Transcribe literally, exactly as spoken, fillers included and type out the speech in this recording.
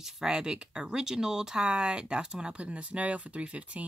Fabric Original Tie. That's the one I put in the scenario for three fifteen.